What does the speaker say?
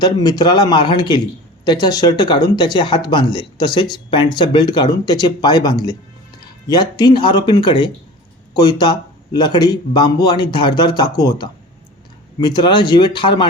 तर मित्राला मारहाण केली. त्याचा शर्ट काढून त्याचे हात बांधले, तसेच पॅन्टचा बेल्ट काढून त्याचे पाय बांधले. या तीन आरोपींकडे कोयता, लकडी, बांबू आणि धारदार चाकू होता. मित्राला जीवे ठार.